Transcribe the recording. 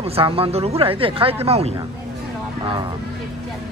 3万ドルぐらいで買えてまうんや。ああ。